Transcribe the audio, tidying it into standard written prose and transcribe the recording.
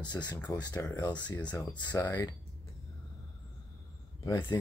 Princess and co-star Elsie is outside. But I think